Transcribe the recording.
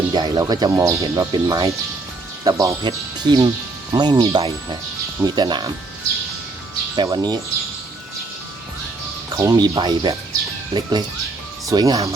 ใหญ่เราก็จะมองเห็นว่าเป็นไม้ ตะบองเพชรที่ไม่มีใบนะมีแต่หนาม แต่วันนี้ เขามีใบแบบเล็กๆ สวยงาม